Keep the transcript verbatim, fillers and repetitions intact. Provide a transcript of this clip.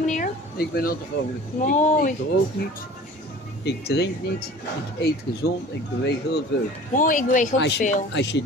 Meneer? Ik ben altijd vrolijk. Mooi. Ik, ik rook niet, ik drink niet, ik eet gezond, ik beweeg heel veel. Mooi, ik beweeg ook Als je, veel. Als je.